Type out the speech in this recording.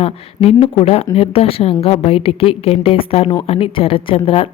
నిన్ను కూడా నిర్దాక్షిణ్యంగా బయటికి గెంటేస్తాను అని శరత్చంద్ర.